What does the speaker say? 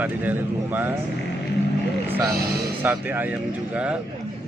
Tadi dari rumah pesan sate ayam juga.